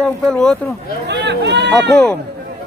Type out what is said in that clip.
É um pelo outro. A como?